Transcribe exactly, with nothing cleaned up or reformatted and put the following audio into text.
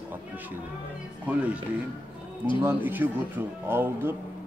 altmış yedi. Kolejdeyim. Bundan iki kutu aldım.